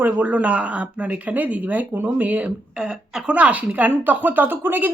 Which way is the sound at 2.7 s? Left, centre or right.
Centre.